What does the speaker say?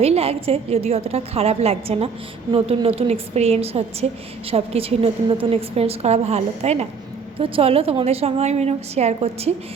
লাগছে, যদি অতটা খারাপ লাগছে না। নতুন নতুন এক্সপিরিয়েন্স হচ্ছে, সব কিছুই নতুন নতুন এক্সপিরিয়েন্স করা ভালো, তাই না? তো চলো তোমাদের সঙ্গে আমি শেয়ার করছি।